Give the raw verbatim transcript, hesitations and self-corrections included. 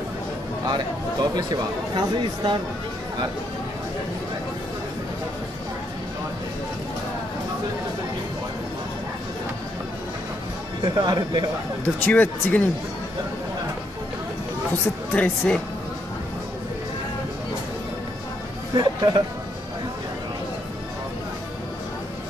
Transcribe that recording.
Аре, готов ли си, ба? Казвай старо. Аре. Аре, не. Дъвчи бе, циганин. Какво се тресе?